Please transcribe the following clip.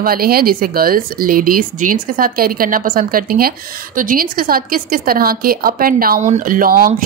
वाले हैं जिसे girls ladies jeans के साथ कैरी करना पसंद करती हैं। तो जीन्स के साथ किस किस तरह के up and down long.